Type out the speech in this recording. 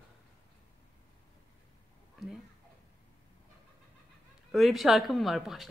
Ne? Öyle bir şarkı mı var? Başla.